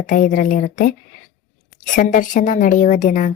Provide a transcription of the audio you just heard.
25ರಲ್ಲಿರುತ್ತೆ. ಸಂದರ್ಶನ ನಡೆಯುವ ದಿನಾಂಕ.